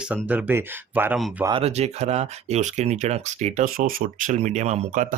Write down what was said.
સંદર્ભે વારંવાર જે ખરા એ ઉશ્કેરણીજનક સ્ટેટસો સોશિયલ મીડિયામાં મુકાતા.